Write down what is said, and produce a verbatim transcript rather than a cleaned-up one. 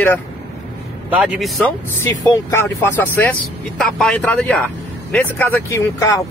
Da admissão, se for um carro de fácil acesso, e tapar a entrada de ar. Nesse caso aqui, um carro